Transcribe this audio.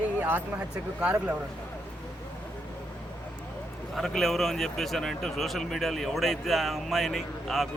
ఈ ఆత్మహత్యకు కారకులు ఎవరు? కారకులు ఎవరు అని చెప్పేసానంటే సోషల్ మీడియాలో ఎవడైతే ఆ అమ్మాయిని ఆ